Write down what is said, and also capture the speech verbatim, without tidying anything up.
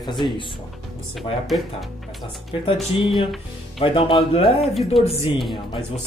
Fazer isso, ó. Você vai apertar, vai dar essa apertadinha, vai dar uma leve dorzinha, mas você